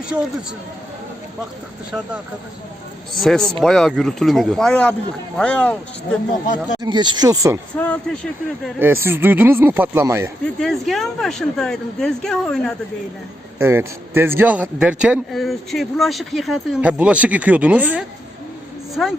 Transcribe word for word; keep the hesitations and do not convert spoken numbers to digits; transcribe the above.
Bir şey oldu. Baktık dışarıda arkadaş. Ses bayağı gürültülü müydü? Bayağı büyük, bayağı şiddetli oldu ya. Geçmiş olsun. Sağ ol, teşekkür ederim. Ee, siz duydunuz mu patlamayı? Bir tezgahın başındaydım. Tezgah oynadı böyle. Evet. Tezgah derken Ee, şey bulaşık yıkadığım. he, bulaşık yıkıyordunuz. Evet. Sanki